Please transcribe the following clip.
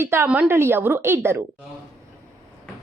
ಮಂಡಳಿಯವರು ಇದ್ದರು.